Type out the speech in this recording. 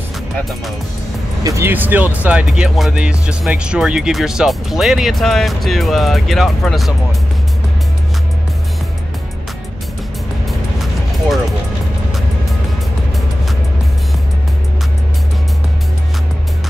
at the most. If you still decide to get one of these, just make sure you give yourself plenty of time to get out in front of someone. Horrible.